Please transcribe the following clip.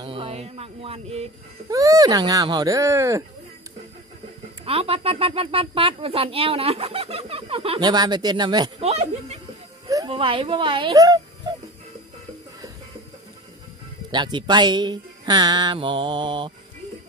ຂ້ອຍມັກມ່ວນອີກ. ນາງງາມເຮົາເດີ. ເອົາ ປັດ ປັດ ປັດ ປັດ ປັດ ປັດ ວ່າຊັ້ນແອວນະ. ແມ່ບ້ານໄປເຕັ້ນນຳແມ່. ໂອ້ຍ ບໍ່ໄຫວ ບໍ່ໄຫວ. ຢາກຊິໄປຫາໝໍ.